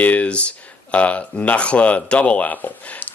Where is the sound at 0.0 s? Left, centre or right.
Left.